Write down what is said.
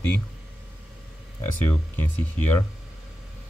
As you can see here.